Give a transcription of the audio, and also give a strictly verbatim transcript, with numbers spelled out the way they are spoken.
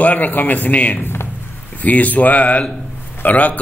سؤال رقم اثنين، في سؤال رقم.